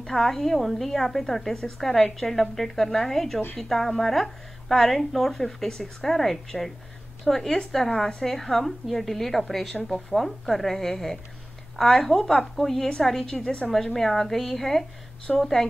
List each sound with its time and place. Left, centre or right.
0.0 s a woman's voice: centre
13.4 s a woman's voice: left
13.9 s a woman's voice: centre